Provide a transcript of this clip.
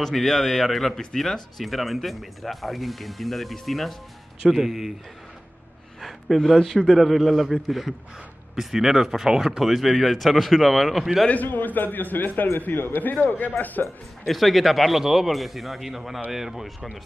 Ni idea de arreglar piscinas, sinceramente. Vendrá alguien que entienda de piscinas. Shooter. Y Vendrá el shooter a arreglar la piscina. Piscineros, por favor, podéis venir a echarnos una mano. Mirad eso cómo está, tío, se ve hasta el vecino. Vecino, ¿qué pasa? Esto hay que taparlo todo porque si no aquí nos van a ver pues cuando